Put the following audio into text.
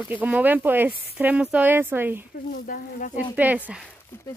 Porque como ven, pues traemos todo eso y pesa.